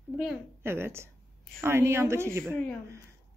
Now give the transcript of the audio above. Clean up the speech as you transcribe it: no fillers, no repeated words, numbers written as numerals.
Buraya mı? Evet. Şuraya Aynı yandaki gibi. Şuraya mı?